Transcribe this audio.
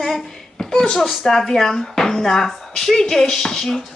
Pozostawiam na 30.